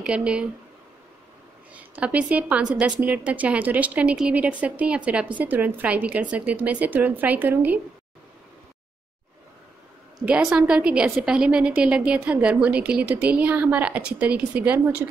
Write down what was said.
करने हैं। तो आप इसे 5 से 10 मिनट तक चाहें तो रेस्ट करने के लिए भी रख सकते हैं या फिर आप इसे तुरंत फ्राई भी कर सकते हैं। तो मैं इसे तुरंत फ्राई करूँगी। गैस ऑन करके गैस से पहले मैंने तेल रख दिया था गर्म होने के लिए। तो तेल यहाँ हमारा अच्छे तरीके से गर्म हो चुका।